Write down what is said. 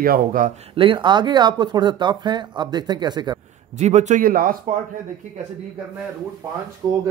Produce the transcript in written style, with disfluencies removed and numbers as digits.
होगा, लेकिन आगे आपको थोड़ा सा टफ है, आप देखते हैं कैसे कर। जी बच्चों ये लास्ट पार्ट है, देखिए कैसे डील करना है। √5 को अगर